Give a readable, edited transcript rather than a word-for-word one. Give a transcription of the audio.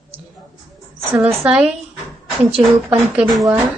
Selesai pencelupan kedua.